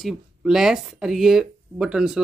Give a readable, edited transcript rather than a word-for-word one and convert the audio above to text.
Less और ये button.